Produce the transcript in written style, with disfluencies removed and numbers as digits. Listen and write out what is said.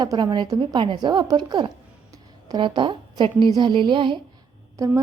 त्याप्रमाणे तुम्ही पाण्याचा वापर करा. तर आता चटणी झालेली आहे. तर मग.